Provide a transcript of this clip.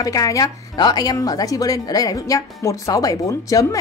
APK nhá. Đó, anh em mở ra Chiver lên ở đây này, ví dụ nhá, 1674 chấm.